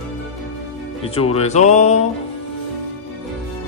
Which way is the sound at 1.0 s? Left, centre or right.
Centre.